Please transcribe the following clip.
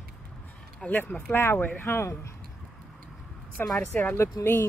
I left my flower at home. Somebody said I looked mean.